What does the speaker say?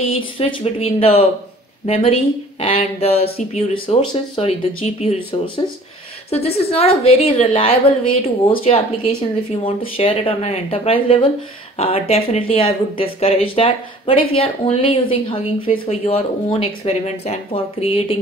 Each switch between the memory and the CPU resources, sorry, the GPU resources. So this is not a very reliable way to host your applications if you want to share it on an enterprise level. Definitely I would discourage that. But if you are only using Hugging Face for your own experiments and for creating